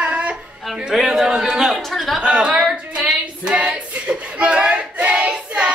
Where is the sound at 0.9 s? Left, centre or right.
Centre.